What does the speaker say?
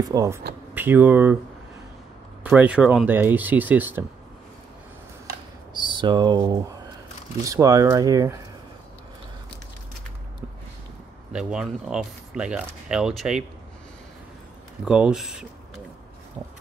Of pure pressure on the AC system. So this wire right here, the one of like a L shape, goes.